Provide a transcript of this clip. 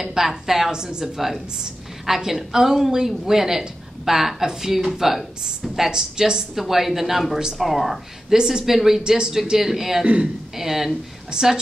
By thousands of votes. I can only win it by a few votes. That's just the way the numbers are. This has been redistricted in such